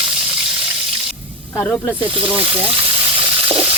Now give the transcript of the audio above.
கருவேப்பிலை சேர்த்துக்கிறோம். இப்போ.